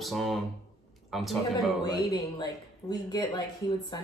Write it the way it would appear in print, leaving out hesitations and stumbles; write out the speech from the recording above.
Song. I'm talking about waiting. Like, we get like he would send.